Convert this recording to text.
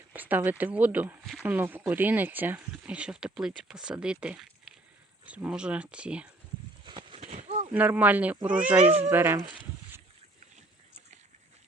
Поставити воду, воно вкоріниться, і ще в теплицю посадити. Що, може, ці нормальний урожай зберемо.